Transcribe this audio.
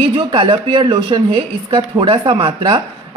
ये जो कालापियर लोशन है इसका थोड़ा सा मात्रा